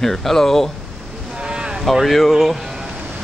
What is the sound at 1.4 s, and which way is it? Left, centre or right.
Boat, centre.